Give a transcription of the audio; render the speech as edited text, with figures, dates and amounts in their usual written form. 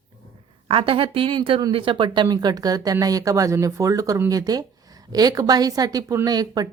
आता ह्या 3 इंच रुंदीच्या पट्ट्या मी कट करत त्यांना एका बाजूने फोल्ड करून घेते. एक बाहीसाठी पूर्ण एक पट्टी.